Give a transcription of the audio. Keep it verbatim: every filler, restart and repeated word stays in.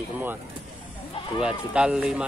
Semua. Dua juta lima.